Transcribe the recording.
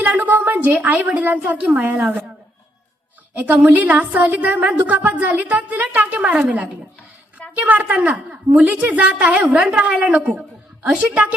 अनुभव म्हणजे आई वडिलांसारखी माया लावणे. एका मुलीला सहली दरम्यान दुखापत झाली तर तिला टाके मारावे लागले. टाके मारताना मुलीची जात आहे, व्रण राहायला नको अशी टाके.